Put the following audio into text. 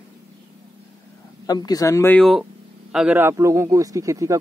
अब किसान भाइयों, अगर आप लोगों को इसकी खेती का